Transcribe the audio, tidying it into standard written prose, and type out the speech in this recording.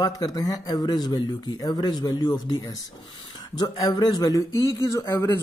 बात करते हैं एवरेज वैल्यू की, average value of the S। जो एवरेज वैल्यू ई की जो एवरेज।